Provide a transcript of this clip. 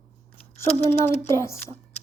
Щоб він навіть трясся.